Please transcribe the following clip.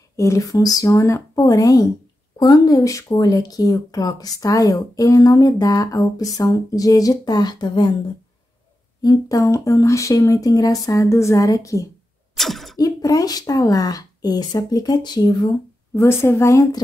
Ele funciona, porém, quando eu escolho aqui o Clock Style, ele não me dá a opção de editar, tá vendo? Então, eu não achei muito engraçado usar aqui. E para instalar esse aplicativo, você vai entrar